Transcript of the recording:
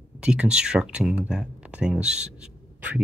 Deconstructing that thing was pretty.